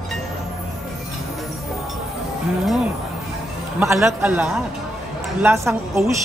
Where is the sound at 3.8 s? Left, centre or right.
Centre.